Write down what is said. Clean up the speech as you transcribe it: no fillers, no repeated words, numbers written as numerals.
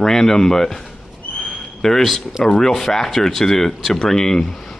Random, but there is a real factor to bringing